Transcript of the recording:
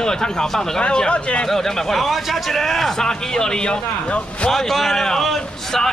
个炭烤棒的，刚才200块。我加一个。三支予你哦。我会使哦。三。